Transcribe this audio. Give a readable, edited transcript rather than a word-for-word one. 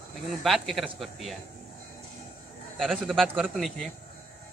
लेकिन वो बात केकरा से करती है? तारा से तो बात करत नहीं है।